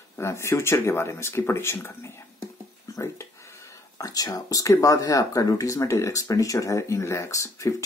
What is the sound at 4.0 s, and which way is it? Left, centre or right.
Speech, left.